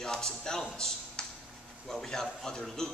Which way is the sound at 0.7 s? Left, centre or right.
Centre.